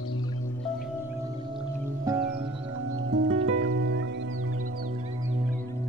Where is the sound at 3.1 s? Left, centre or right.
Right.